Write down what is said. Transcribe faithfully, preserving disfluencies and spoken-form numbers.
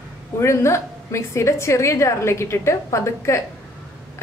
ഉഴുന്ന് മിക്സിയുടെ ചെറിയ ജാറിലേക്ക് ഇട്ടിട്ട് പതുക്കെ.